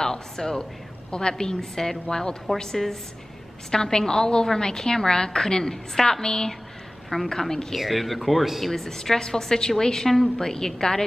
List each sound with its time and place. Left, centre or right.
0.0 s a woman's voice: centre
7.7 s speech: centre
8.7 s a woman's voice: centre